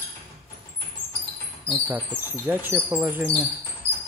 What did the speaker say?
Вот так вот сидячее положение.